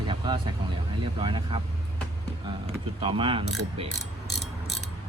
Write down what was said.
ขยับก็ใส่ของเหลวให้เรียบร้อยนะครับ จุดต่อมาระบบเบรก